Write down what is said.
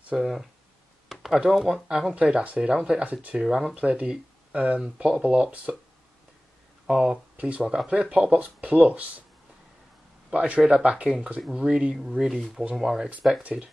So I haven't played Acid, I haven't played Acid 2, I haven't played the Portable Ops or Police Walker. I played Portable Ops Plus, but I traded that back in because it really, really wasn't what I expected.